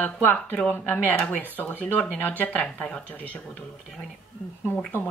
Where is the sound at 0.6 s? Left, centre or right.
Centre.